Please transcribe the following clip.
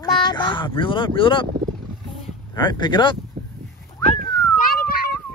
Good job. Reel it up, reel it up. All right, pick it up.